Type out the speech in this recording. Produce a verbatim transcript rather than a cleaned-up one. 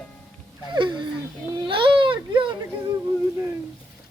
না, কি আমি কিছু বুঝি নাই।